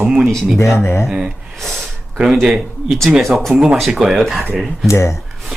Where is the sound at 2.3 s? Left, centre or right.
Centre.